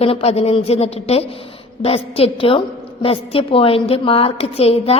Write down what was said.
15 എന്നിട്ടിട്ട് best to best point mark ചെയ്ത.